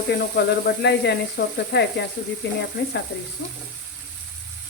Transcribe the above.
તેનો કલર બદલાઈ જાય અને સોફ્ટ થાય ત્યાં સુધી તેને આપણે સાતરીશું.